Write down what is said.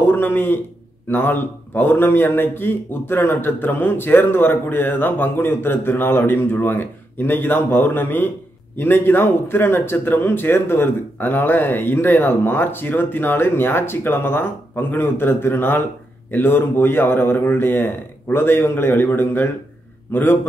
பௌர்ணமி நாள், பௌர்ணமி அன்னைக்கு உத்திர நட்சத்திரமும் சேர்ந்து வரக்கூடியதுதான் பங்குனி உத்திர திருநாள் அப்படின்னு சொல்லுவாங்க. இன்னைக்கு தான் பௌர்ணமி, இன்னைக்கு தான் உத்திர நட்சத்திரமும் சேர்ந்து வருது. அதனால இன்றைய நாள் மார்ச் 24 ஞாயிற்றுக்கிழமை தான் பங்குனி உத்திர திருநாள். எல்லோரும் போய் அவரவர்களுடைய குலதெய்வங்களை வழிபடுங்கள்.